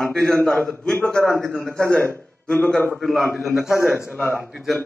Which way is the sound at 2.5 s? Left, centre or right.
Left.